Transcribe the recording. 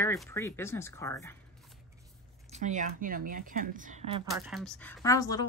Very pretty business card. Yeah, you know me, I have hard times. When I was little,